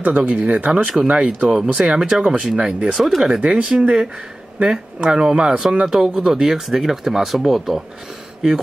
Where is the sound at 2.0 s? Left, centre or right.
Centre.